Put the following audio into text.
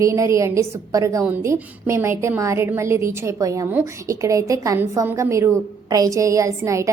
Greenery అండి, సూపర్గా ఉంది. మేమైతే మారేడుమల్లి రీచ్ అయిపోయాము. ఇక్కడైతే కన్ఫర్మ్గా మీరు ట్రై చేయాల్సిన ఐటమ్.